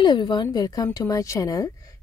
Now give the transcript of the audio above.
Hello everyone, welcome to my channel.